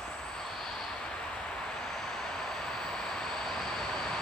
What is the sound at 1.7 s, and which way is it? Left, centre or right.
Train, centre.